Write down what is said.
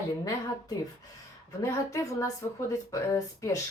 Негатив. В негатив у нас виходить спешка.